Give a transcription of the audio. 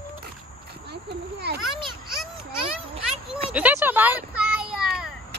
Is that your bike?